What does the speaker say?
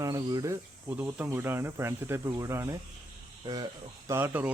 ആണ് വീട്. പുതുപുത്തൻ വീടാണ്, ഫാൻസി ടൈപ്പ് വീടാണ്. താഴത്തെ.